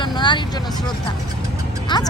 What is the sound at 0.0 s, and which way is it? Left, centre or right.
Vehicle, centre.